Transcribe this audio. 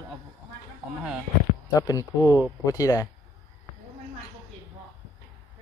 ເອົາມາໃຫ້. ເຈົ້າເປັນຜູ້ທີ່ໃດ?